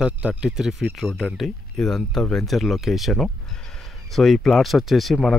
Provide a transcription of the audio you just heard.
33 feet road అండి. ఇదంతా venture location. So ఈ ప్లాట్స్ వచ్చేసి మన